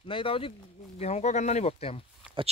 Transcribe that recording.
नहीं ताऊ जी, गेहूं का गन्ना नहीं बोते हम।